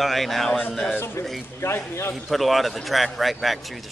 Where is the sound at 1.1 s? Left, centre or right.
Left.